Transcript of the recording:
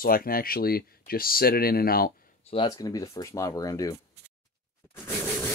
So I can actually just set it in and out. So that's going to be the first mod we're going to do.